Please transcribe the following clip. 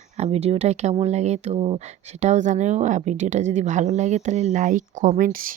আর ভিডিওটা কেমন লাগে তো সেটাও জানাও। আর ভিডিওটা যদি ভালো লাগে তাহলে লাইক, কমেন্ট।